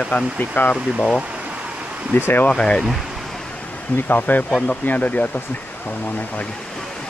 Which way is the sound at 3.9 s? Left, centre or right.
Left.